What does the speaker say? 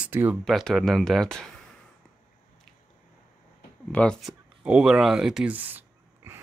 Still better than that, but overall it is.